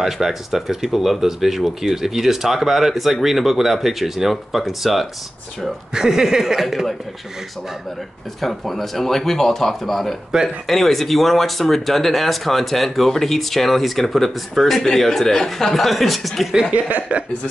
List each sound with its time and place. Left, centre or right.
0.0 s speech: centre
5.9 s speech: centre
8.4 s speech: centre
10.3 s speech: centre
10.7 s speech: centre
17.1 s speech: right